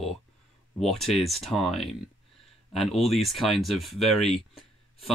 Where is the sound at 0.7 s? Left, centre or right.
Centre.